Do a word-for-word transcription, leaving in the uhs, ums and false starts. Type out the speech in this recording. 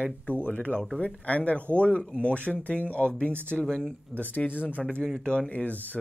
To a little out of it, and that whole motion thing of being still when the stage is in front of you and you turn is